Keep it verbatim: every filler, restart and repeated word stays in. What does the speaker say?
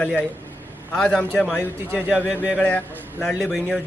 झाली आहे. आज आमच्या महायुतीच्या ज्या वेगवेगळ्या लाडली बहीण योजना.